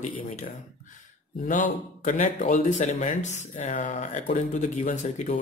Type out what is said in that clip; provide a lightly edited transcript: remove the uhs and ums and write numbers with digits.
The emitter. Now connect all these elements according to the given circuit.